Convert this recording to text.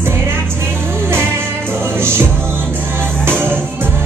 Said I can't do that. 'Cause you're not worth my